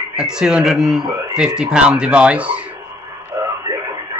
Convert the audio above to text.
A £250 device.